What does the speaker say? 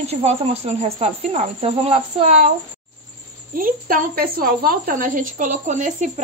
Gente volta mostrando o resultado final. Então vamos lá, pessoal. Então, pessoal, voltando, a gente colocou nesse